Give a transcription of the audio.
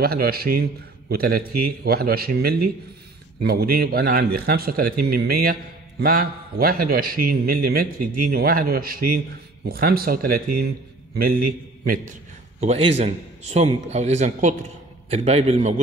21 و30 21 ملي الموجودين، يبقى أنا عندي 35 من 100 مع 21 ملي متر يديني 21 و35 ملي متر. يبقى إذا سمك أو إذا قطر ال pipe الموجود.